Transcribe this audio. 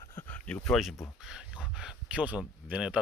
이거 필요하신 분, 이거 키워서 내년에.